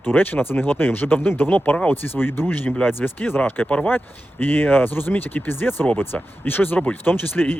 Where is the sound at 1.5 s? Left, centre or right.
Left.